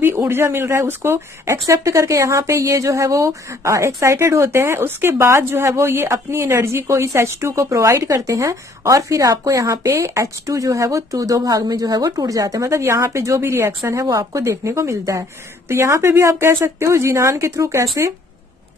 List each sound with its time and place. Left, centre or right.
0.0 s speech: right
13.8 s speech: right